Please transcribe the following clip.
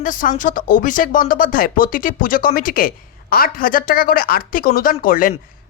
সাংসদ অভিষেক বন্দ্যোপাধ্যায় প্রতিটি পুজো কমিটিকে 8,000 টাকা করে আর্থিক অনুদান করলেন।